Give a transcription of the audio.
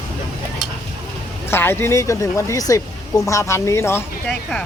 ขายที่นี่จนถึงวันที่ 10 กุมภาพันธ์นี้เนาะ ใช่ค่ะ